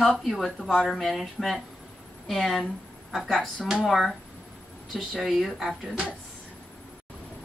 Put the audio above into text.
Help you with the water management, and I've got some more to show you after this.